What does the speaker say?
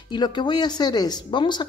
Y lo que voy a hacer es, vamos a